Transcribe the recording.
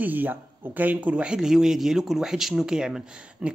هي، وكاين كل واحد الهواية ديالو، كل واحد شنو كيعمل.